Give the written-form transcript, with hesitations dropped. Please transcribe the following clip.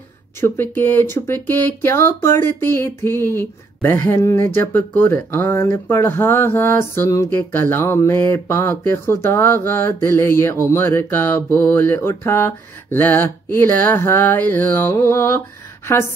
छुप के छुप के क्या पढ़ती थी। बहन जब कुरान पढ़ा, सुन के कलाम पाक खुदा, दिल ये उमर का बोल उठा, ला इलाहा इल्लल्लाह।